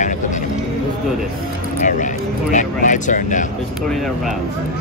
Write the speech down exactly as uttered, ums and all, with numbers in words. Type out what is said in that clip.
At the minimum. Let's do this. All right. My, Turn it around. My turn now. Let's turn it around.